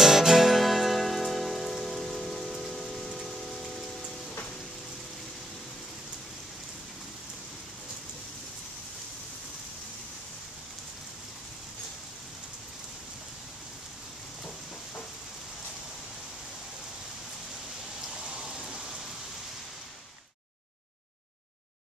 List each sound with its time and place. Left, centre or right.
0.0 s music: centre
2.6 s a sound: centre
18.2 s rain: right